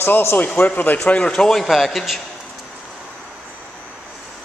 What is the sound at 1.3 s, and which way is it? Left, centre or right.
Speech, centre.